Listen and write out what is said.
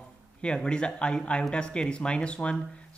Here, what is the iota square is minus 1.